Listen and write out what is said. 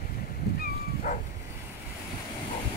(no speech)